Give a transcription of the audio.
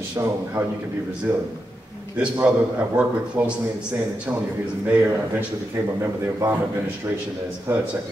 Shown how you can be resilient. This brother I worked with closely in San Antonio. He was a mayor and eventually became a member of the Obama administration as HUD secretary.